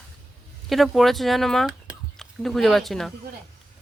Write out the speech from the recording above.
কেটা পড়েছে জানো মা, কিন্তু খুঁজে পাচ্ছি না।